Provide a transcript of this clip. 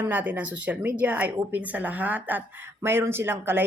Natin ang social media ay open sa lahat at mayroon silang kalay.